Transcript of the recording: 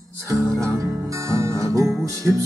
사랑하고.